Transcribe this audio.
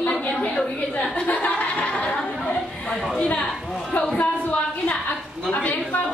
Ina, thosa suak ina, a vengpa.